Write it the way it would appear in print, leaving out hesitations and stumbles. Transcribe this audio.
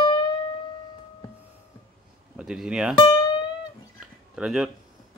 Berarti di sini ya. Kita lanjut.